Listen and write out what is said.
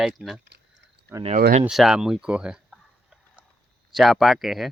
રાતના. અને હવે હે ને ચા મૂક્યો હે, ચા પાકે હે.